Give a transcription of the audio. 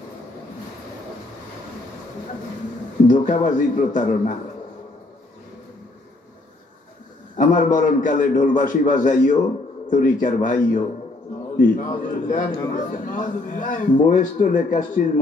ধোকাবাজি, প্রতারণা। আমার মরণকালে ঢোলবাসি বাজাইও তরিকার ভাইও। বয়স তো লেখাশীল।